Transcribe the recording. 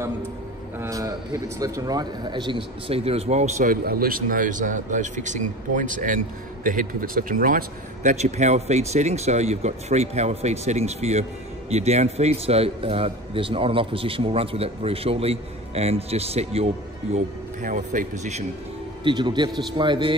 Pivots left and right, as you can see there as well. So loosen those fixing points and the head pivots left and right. That's your power feed setting. So you've got three power feed settings for your downfeed. So there's an on and off position. We'll run through that very shortly, and just set your power feed position. Digital depth display there.